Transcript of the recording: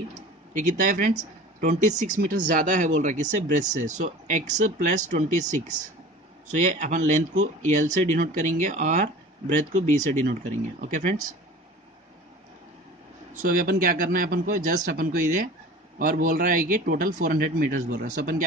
ये कितना है फ्रेंड्स, 26 मीटर ज़्यादा है बोल रहा है किससे, ब्रेथ से। सो x plus 26, सो ये अपन लेंथ को एल से डिनोट करेंगे और ब्रेथ को बी से डिनोट करेंगे। ओके फ्रेंड्स, सो अभी अपन क्या करना है, अपन को जस्ट अपन को ये और बोल रहा है कि टोटल 400 मीटर्स बोल रहा है। सो अपन क्या